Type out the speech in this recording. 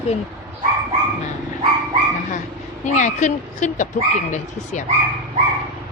ขึ้น มานะคะ นี่ไงขึ้นกับทุกกิ่งเลยที่เสียบ